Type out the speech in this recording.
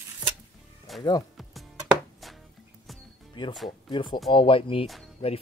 There we go. Beautiful, beautiful all white meat ready.